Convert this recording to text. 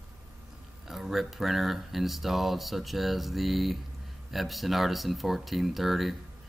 A RIP printer installed, such as the Epson Artisan 1430.